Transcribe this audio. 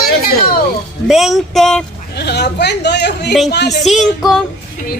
20, 25.